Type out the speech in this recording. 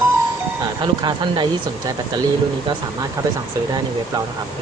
ถ้าลูกค้าท่านใดที่สนใจแบตเตอรี่รุ่นนี้ก็สามารถเข้าไปสั่งซื้อได้ในเว็บเรานะครับ